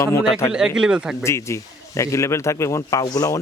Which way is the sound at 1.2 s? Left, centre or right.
Left.